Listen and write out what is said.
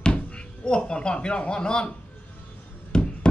โอ้ ฮ้อนๆ พี่น้อง ฮ้อนๆ